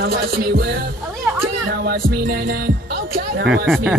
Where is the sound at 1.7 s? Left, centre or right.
Right.